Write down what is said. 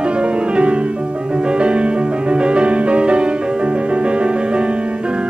(no speech)